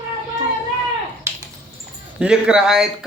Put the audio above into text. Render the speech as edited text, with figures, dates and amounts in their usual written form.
लेकरं आहेत.